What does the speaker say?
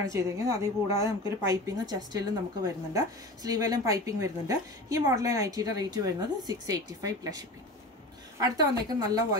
ചെയ്തിരിക്കുന്നത്. അതേ കൂടാതെ നമുക്കൊരു പൈപ്പിംഗ് ചെസ്റ്റിലും നമുക്ക് വരുന്നുണ്ട്, സ്ലീവിലും പൈപ്പിംഗ് വരുന്നുണ്ട്. ഈ മോഡൽ നൈറ്റിയുടെ റേറ്റ് വരുന്നത് 685 പ്ലസ് ഷിപ്പിംഗ്. അടുത്ത വന്നേക്കുന്ന നല്ല.